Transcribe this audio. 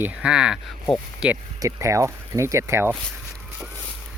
5 6 7 7 แถว อันนี้ 7 แถว